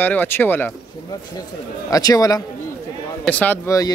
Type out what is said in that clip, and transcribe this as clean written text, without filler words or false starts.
रहे हो अच्छे वाला, अच्छे वाला के साथ ये।